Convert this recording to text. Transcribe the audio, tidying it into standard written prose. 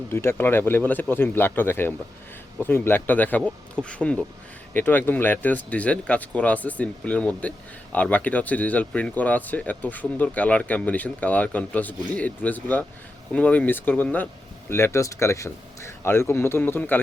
দুইটা colour available আছে। প্রথমে ব্ল্যাকটা দেখাই আমরা, প্রথমে ব্ল্যাকটা দেখাবো। খুব সুন্দর, এটাও একদম লেটেস্ট ডিজাইন, কাজ করা আছে সিম্পলের মধ্যে, আর বাকিটা হচ্ছে ডিজিটাল প্রিন্ট করা আছে। এত সুন্দর colour combination, colour কন্ট্রাস্টগুলি, এই ড্রেসগুলো কোনোভাবেই মিস করবেন না, লেটেস্ট কালেকশন। আর এরকম নতুন নতুন কালেকশন।